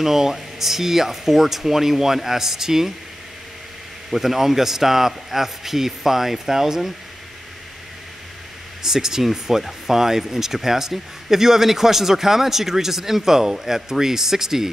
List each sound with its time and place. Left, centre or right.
0.0 s speech: centre
4.1 s speech: centre
8.8 s speech: centre